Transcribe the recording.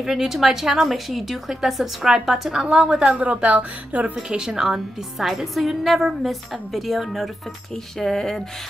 If you're new to my channel, make sure you do click that subscribe button along with that little bell notification on beside it so you never miss a video notification.